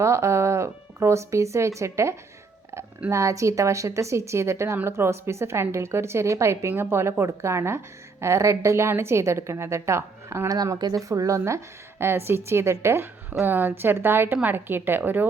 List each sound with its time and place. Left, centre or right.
0.0 s a woman's voice: right
10.5 s speech: right
11.1 s a woman's voice: right